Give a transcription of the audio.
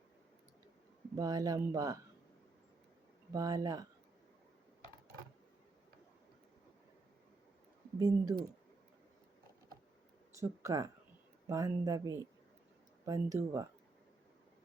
బాలాంబ, బాల, బిందు, చుక్క, బాంధవి, బంధువ.